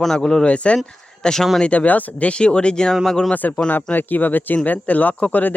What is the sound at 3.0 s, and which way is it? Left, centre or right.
Speech, centre.